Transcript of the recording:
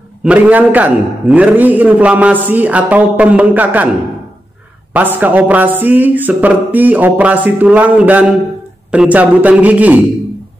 Meringankan nyeri inflamasi atau pembengkakan pasca operasi seperti operasi tulang dan pencabutan gigi.